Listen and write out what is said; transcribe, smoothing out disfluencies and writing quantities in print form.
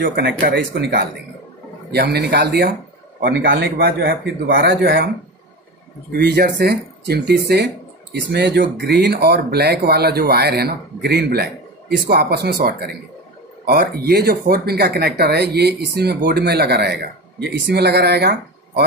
जो कनेक्टर है इसको निकाल देंगे। ये हमने निकाल दिया और निकालने के बाद जो है फिर दोबारा जो है हम ट्वीजर से, चिमटी से इसमें जो ग्रीन और ब्लैक वाला जो वायर है ना, ग्रीन ब्लैक, इसको आपस में शॉर्ट करेंगे। और ये जो 4 पिन का कनेक्टर है ये इसी में बोर्ड में लगा रहेगा, ये इसी में लगा रहेगा। और